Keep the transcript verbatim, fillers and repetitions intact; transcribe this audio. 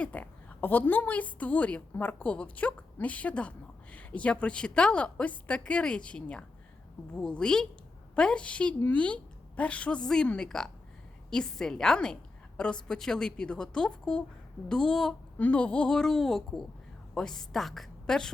В одному із творів Марко Вовчок нещодавно я прочитала ось таке речення. Були перші дні першозимника, і селяни розпочали підготовку до Нового року. Ось так.